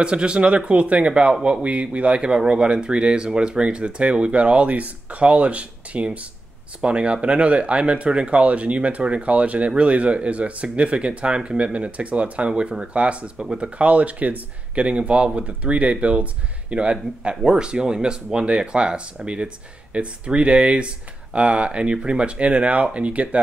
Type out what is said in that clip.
So just another cool thing about what we like about Robot in 3 Days and what it's bringing to the table, we've got all these college teams spunning up. And I know that I mentored in college and you mentored in college, and it really is a significant time commitment. It takes a lot of time away from your classes. But with the college kids getting involved with the 3-day builds, you know, at worst, you only miss one day of class. I mean, it's 3 days, and you're pretty much in and out, and you get